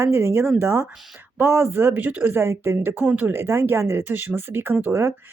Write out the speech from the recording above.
Genlerin yanında bazı vücut özelliklerini de kontrol eden genleri taşıması bir kanıt olarak.